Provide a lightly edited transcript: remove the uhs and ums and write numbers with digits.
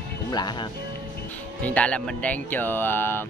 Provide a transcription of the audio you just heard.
Cũng lạ ha. Hiện tại là mình đang chờ.